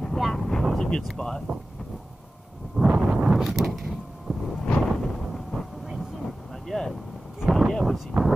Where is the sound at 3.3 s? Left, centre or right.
Centre.